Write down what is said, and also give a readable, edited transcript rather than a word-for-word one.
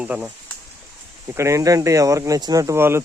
ఇక్కడ ఏంటంటే ఎవరికి నచ్చినట్టు వాళ్ళు.